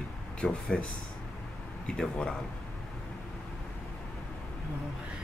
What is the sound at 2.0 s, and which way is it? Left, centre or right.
Speech, centre.